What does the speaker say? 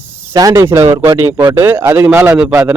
சாண்டிங்ஸில் ஒரு கோட்டிங் போட்டு அதுக்கு மேலே வந்து பார்த்தீங்கன்னா.